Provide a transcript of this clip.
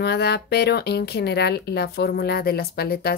Pero en general la fórmula de las paletas